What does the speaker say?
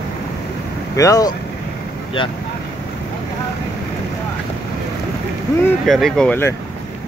Cuidado. Ya. Qué rico huele.